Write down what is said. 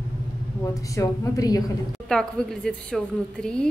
Вот, все, мы приехали. Так выглядит все внутри.